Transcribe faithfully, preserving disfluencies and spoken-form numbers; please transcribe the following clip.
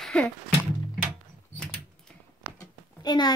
In a